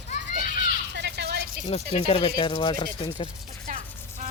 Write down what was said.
Sprinkler పెట్టారు, water sprinkler.